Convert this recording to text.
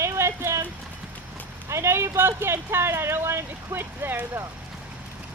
Stay with him. I know you're both getting tired. I don't want him to quit there, though.